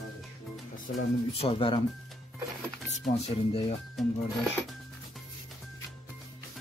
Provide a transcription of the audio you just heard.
Xəstələndim, 3 ay vərəm dispanserində yatdım qardaş.